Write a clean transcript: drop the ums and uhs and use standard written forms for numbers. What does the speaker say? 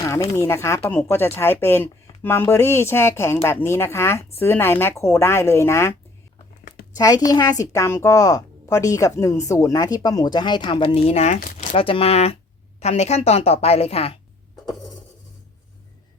หาไม่มีนะคะป้าหมูก็จะใช้เป็นมัมเบอรี่แช่แข็งแบบนี้นะคะ ซื้อในแมคโครได้เลยนะ ใช้ที่ 50 กรัมก็พอดีกับ 1 สูตรนะ ที่ป้าหมูจะให้ทำวันนี้นะ เราจะมาทำในขั้นตอนต่อไปเลยค่ะ